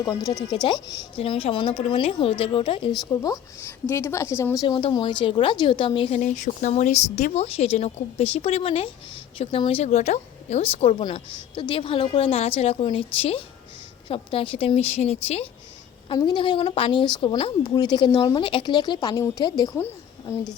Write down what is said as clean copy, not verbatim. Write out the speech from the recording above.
গন্ধটা থেকে যায়, যেন আমি সামান্য পরিমাণে হলুদের গুঁড়োটা ইউজ করব। দিয়ে দেবো 1 চামচের মতো মরিচের গুঁড়া। যেহেতু আমি এখানে শুকনো মরিচ দিব সেই জন্য খুব বেশি পরিমাণে শুকনো মরিচের গুঁড়োটাও ইউজ করব না। তো দিয়ে ভালো করে নাড়াচাড়া করে নিচ্ছি, সবটা একসাথে মিশিয়ে নিচ্ছি। আমি কিন্তু এখানে কোনো পানি ইউজ করবো না, ভুঁড়ি থেকে নর্মালি একলে একলে পানি উঠে দেখুন আমি।